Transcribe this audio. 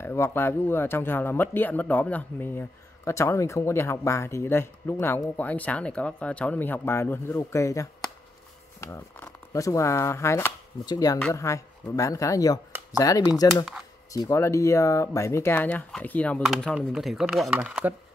Hoặc là ví dụ trong trường hợp là mất điện mất đóm ra, mình các cháu mình không có điện học bài thì đây lúc nào cũng có ánh sáng để các bác cháu mình học bài luôn, rất ok nhá. Nói chung là hay lắm, một chiếc đèn rất hay và bán khá là nhiều, giá thì bình dân thôi, chỉ có là đi 70k nhá. Đấy, khi nào mà dùng xong thì mình có thể gấp gọn và cất.